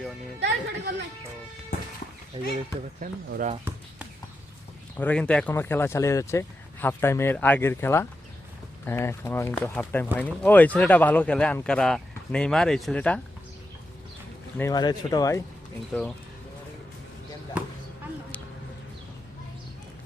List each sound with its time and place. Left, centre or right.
0.3 s speech: right
2.4 s speech: centre
3.0 s speech: right
4.9 s speech: centre
14.6 s speech: centre
17.6 s basketball bounce: centre